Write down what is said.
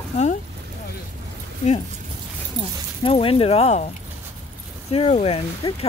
Huh? Yeah. No wind at all. Zero wind. Good.